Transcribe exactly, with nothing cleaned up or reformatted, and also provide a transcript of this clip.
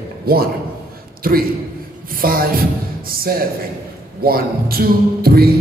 One, three, five, seven. One, two, three.